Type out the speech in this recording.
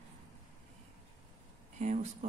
है उसको।